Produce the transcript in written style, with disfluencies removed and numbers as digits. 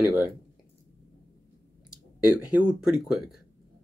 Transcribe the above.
Anyway, it healed pretty quick.